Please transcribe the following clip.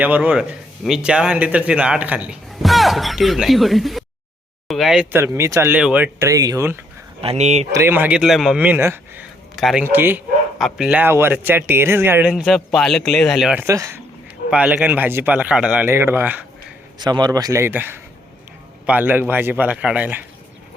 बरोबर मी चार आणली तर तिनं आठ खाल्ली, सुट्टीच नाही. काय तर मी चालले वर ट्रे घेऊन आणि ट्रे मागितलाय मम्मीनं, कारण की आपल्या वरच्या टेरेस गार्डनचं पालक लय झाले वाटतं. पालक आणि भाजीपाला काढायला लागले. इकडे बघा, समोर बसल्या इथं पालक भाजीपाला काढायला.